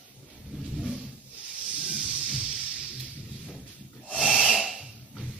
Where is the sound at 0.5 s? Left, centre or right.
Right.